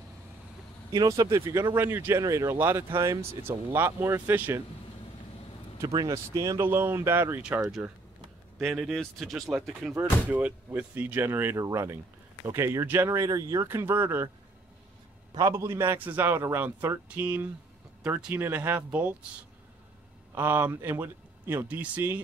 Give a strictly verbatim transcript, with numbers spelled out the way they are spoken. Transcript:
You know something, if you're gonna run your generator, a lot of times it's a lot more efficient to bring a standalone battery charger than it is to just let the converter do it with the generator running. Okay, your generator, your converter probably maxes out around thirteen, thirteen and a half volts, um, and what, you know, D C.